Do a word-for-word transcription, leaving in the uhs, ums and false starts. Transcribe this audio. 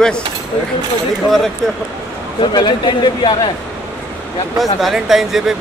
बड़ी खबर रखते हो। तो वैलेंटाइन डे भी आ रहा है। बस वैलेंटाइन डे पे।